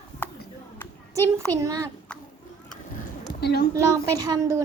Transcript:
จิ้มฟินมาก ลองไปทำดู